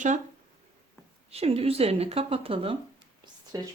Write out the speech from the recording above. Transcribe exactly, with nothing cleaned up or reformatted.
Şimdi üzerine kapatalım. Streç.